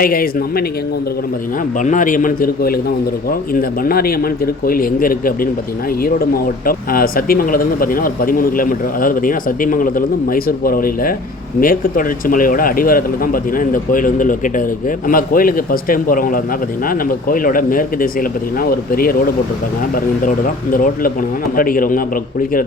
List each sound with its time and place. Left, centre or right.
0.0 s speech: left
1.8 s a man's voice: left
6.7 s speech: left
20.7 s speech: left